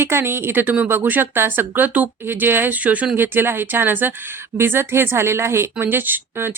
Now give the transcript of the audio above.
ठिकाणी इथे तुम्ही बघू शकता सगळं तूप हे जे आहे शोषून घेतलेलं आहे, छान असं भिजत हे झालेलं आहे. म्हणजे.